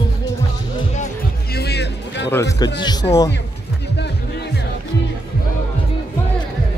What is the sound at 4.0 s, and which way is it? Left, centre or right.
Music, left.